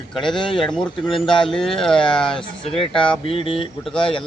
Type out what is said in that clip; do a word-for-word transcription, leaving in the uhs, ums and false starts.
ಕಳೆದ ಎರಡು ಮೂರು ತಿಂಗಳಿಂದ ಅಲ್ಲಿ ಸಿಗರೇಟ, ಬೀಡಿ, ಗುಟ್ಕಾ ಎಲ್ಲ.